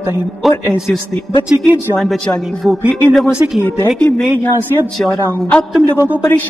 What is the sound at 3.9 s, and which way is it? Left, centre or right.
Speech, centre.